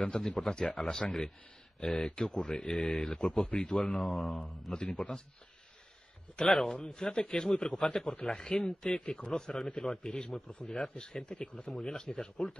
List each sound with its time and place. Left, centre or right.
0.0 s a man's voice: left
6.3 s a man's voice: centre
11.7 s speech: centre